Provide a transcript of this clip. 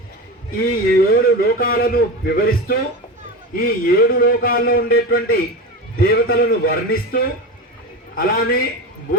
ఈ 7 లోకాలను వివరిస్తూ, ఈ 7 లోకాల్లో ఉండేటువంటి దేవతలను వర్ణిస్తూ, అలానే.